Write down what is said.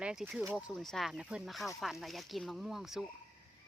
แรกที่ถือ 603 นะ เพิ่นมาเข้าฝันว่าอยากกินมะม่วงสุก